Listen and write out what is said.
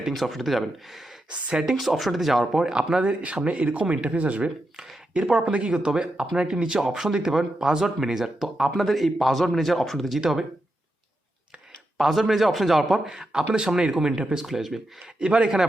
Settings অপশনটিতে যাবেন। Settings অপশনটিতে যাওয়ার পর আপনাদের সামনে এরকম ইন্টারফেস আসবে। এরপর আপনাদের কী করতে হবে, আপনারা একটি নিচে অপশন দেখতে পাবেন পাসওয়ার্ড ম্যানেজার। তো আপনাদের এই পাসওয়ার্ড ম্যানেজার অপশনটিতে যেতে হবে। Password manager option যাওয়ার পর আপনাদের সামনে এরকম ইন্টারফেস খুলে আসবে। এবার এখানে